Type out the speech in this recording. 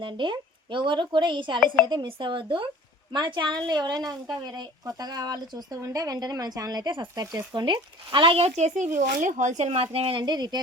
అండి. ఎవరు కూడా ఈ శారీస్ అయితే మిస్ అవ్వద్దు. మన ఛానల్లో ఎవరైనా ఇంకా వేరే కొత్తగా వాళ్ళు చూస్తూ ఉంటే వెంటనే మన ఛానల్ అయితే సబ్స్క్రైబ్ చేసుకోండి. అలాగే వచ్చేసి ఇవి ఓన్లీ హోల్సేల్ మాత్రమేనండి, రిటైల్.